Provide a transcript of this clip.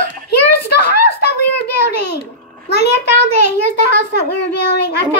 Here's the house that we were building. Lenny, I found it. Here's the house that we were building. I found.